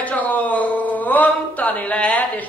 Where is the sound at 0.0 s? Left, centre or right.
Left.